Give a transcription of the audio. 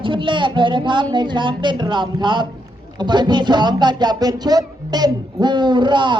ชุดแรกเลยนะครับ ในช้างเต้นรำครับ ชุดที่สองก็จะเป็นชุดเต้นฮูรา